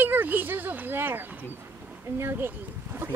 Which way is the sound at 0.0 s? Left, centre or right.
Right.